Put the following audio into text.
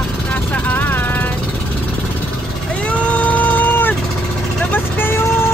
Nasaan? Ayun! Labas kayo!